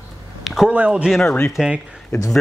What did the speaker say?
Coral algae in our reef tank, it's